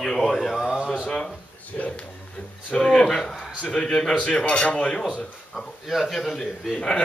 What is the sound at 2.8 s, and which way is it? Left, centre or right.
Speech, centre.